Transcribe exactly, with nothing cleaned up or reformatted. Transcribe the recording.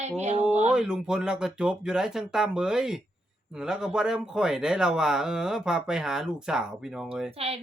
โอ้ยลุงพลเราก็จบอยู่ได้ช่างตั้มเอ้ยอืมแล้วก็บ่ได้ข่อยได้ละว่า เออ พาไปหาลูกสาวพี่น้องเอ้ย ใช่